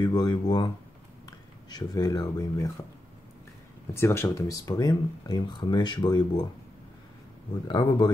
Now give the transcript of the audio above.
בריבוע שווה ל-41. נציב עכשיו את המספרים, האם 5 בריבוע ועוד 4 בריבוע.